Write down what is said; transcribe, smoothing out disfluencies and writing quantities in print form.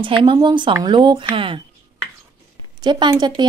ใช้มะม่วง2ลูกค่ะ เจ๊ปานจะเตรียม